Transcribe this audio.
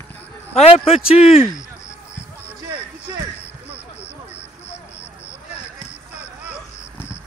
Allez, petit.